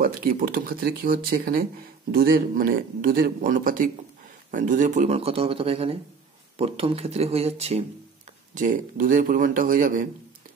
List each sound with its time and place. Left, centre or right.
0.0 s speech: right